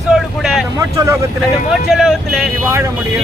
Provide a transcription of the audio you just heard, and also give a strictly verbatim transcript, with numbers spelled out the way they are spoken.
கூட அந்த மோட்சலோகத்திலே அந்த மோட்சலோகத்திலே நீ வாழ முடியும்.